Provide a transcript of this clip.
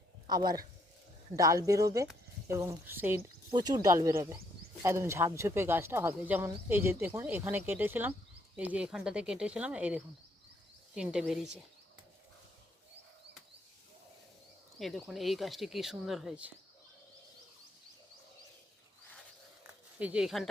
আবার ডাল বেরোবে এবং সেই প্রচুর ডাল বেরোবে, একদম ঝাপঝুপে গাছটা হবে। যেমন এই যে দেখুন, এখানে কেটেছিলাম, এই যে এখানটাতে কেটেছিলাম, এই দেখুন তিনটে বেরিয়েছে। এই দেখুন এই গাছটি কি সুন্দর হয়েছে। এই যে এখানটা।